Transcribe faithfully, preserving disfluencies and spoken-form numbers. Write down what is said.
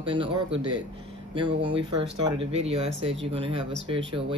In the Oracle deck. Remember when we first started the video, I said you're gonna have a spiritual awakening.